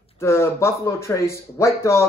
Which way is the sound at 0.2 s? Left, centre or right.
Centre.